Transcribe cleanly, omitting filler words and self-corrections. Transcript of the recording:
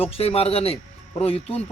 लोकशाही मार्गाने, परंतु इथून.